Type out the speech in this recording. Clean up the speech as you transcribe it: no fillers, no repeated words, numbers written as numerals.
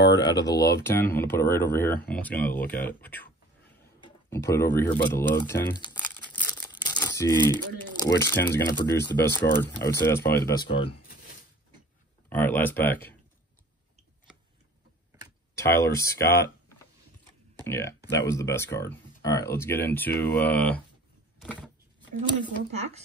Card out of the love tin. I'm going to put it right over here. I'm just going to look at it. I'm going to put it over here by the love tin. See which tin's going to produce the best card. I would say that's probably the best card. All right, last pack. Tyler Scott. Yeah, that was the best card. All right, let's get into... There's only 4 packs.